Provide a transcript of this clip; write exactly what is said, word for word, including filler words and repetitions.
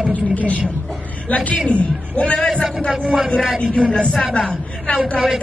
Kesho, lakini umeweza kukagua miradi jumla saba na ukaweka.